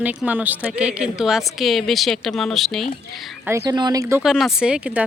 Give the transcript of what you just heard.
অনেক মানুষ থাকে, কিন্তু আজকে বেশি একটা মানুষ নেই। আর এখানে অনেক দোকান আছে, কিন্তু।